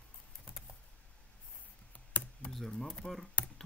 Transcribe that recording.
User mapper.